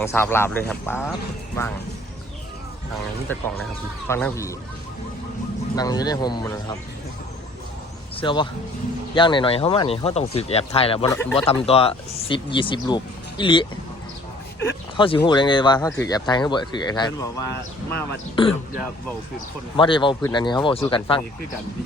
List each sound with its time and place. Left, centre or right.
0.0 s speech: centre
3.3 s speech: centre
5.7 s speech: centre
8.1 s speech: centre
19.7 s speech: centre